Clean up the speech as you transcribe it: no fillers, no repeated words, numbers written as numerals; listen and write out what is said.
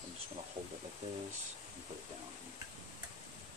I'm just going to hold it like this and put it down.